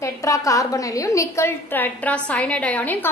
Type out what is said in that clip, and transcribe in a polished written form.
Tetra கார்பனைலையும் nickel tetra cyanide அயானையும்.